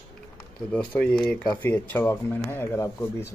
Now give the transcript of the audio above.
तो दोस्तों ये काफ़ी अच्छा वॉकमैन है। अगर आपको भी इस